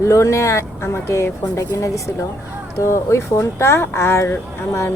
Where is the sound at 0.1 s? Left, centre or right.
Left.